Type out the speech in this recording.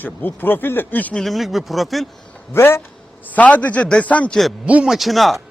Bu profil de 3 milimlik bir profil ve sadece desem ki bu makina.